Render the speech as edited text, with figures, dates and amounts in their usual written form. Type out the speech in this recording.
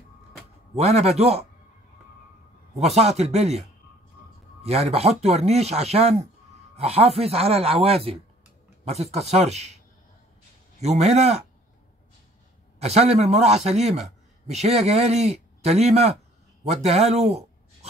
وأنا بدق وبسقط البلية، يعني بحط ورنيش عشان أحافظ على العوازل ما تتكسرش. يوم هنا أسلم المروحة سليمة، مش هي جايالي سليمة واديها له.